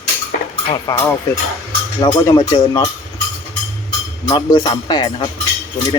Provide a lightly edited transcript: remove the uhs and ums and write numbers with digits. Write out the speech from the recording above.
ถอดฝาออกเสร็จ เราก็จะมาเจอน็อตเบอร์38นะครับ ตัวนี้เป็น